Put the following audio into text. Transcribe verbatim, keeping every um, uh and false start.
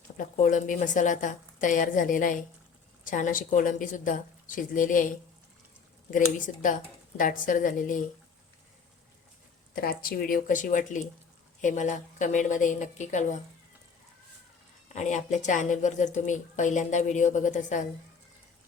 आपला कोळंबी मसाला आता तयार झालेला आहे. छान अशी कोळंबीसुद्धा शिजलेली आहे, ग्रेव्हीसुद्धा दाटसर झालेली आहे. तर आजची व्हिडिओ कशी वाटली हे मला कमेंटमध्ये नक्की कळवा आणि आपल्या चॅनलवर जर तुम्ही पहिल्यांदा व्हिडिओ बघत असाल.